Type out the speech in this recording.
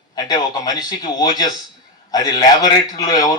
అంటే ఒక మనిషికి ఓజస్ అది ల్యాబొరేటరీలో ఎవరు.